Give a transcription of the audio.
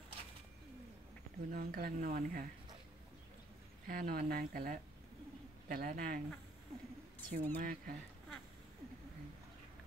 ดูน้องกำลังนอนค่ะ ท่านอนนางแต่ละนาง ชิลมากค่ะ